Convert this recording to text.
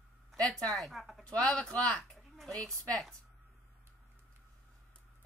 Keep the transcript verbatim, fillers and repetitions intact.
Bedtime. Crap, I just twelve made a o'clock. What do you expect?